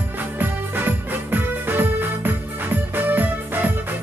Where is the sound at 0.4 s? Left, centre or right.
Right.